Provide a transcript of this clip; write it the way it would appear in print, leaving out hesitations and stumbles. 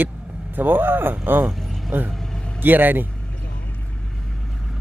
ใช่ปะเออ เกียร์อะไรนี่?